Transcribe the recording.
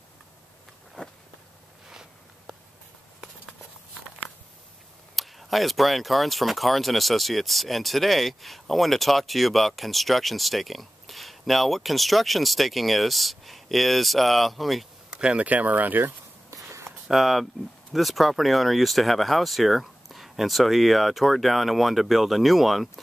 Hi, it's Brian Carnes from Carnes and Associates, and today I wanted to talk to you about construction staking. Now, what construction staking is, let me pan the camera around here. This property owner used to have a house here, and so he tore it down and wanted to build a new one.